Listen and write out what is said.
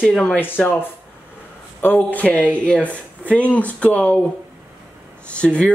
Say to myself, okay, if things go severely